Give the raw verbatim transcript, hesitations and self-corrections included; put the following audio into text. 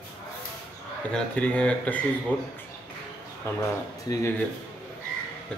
এখানে থ্রি গ্যাংয়ের একটা সুইচ বোর্ড, আমরা থ্রি গ্যাংয়ের।